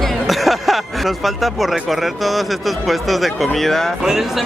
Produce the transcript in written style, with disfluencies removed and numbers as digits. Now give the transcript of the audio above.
Nos falta por recorrer todos estos puestos de comida.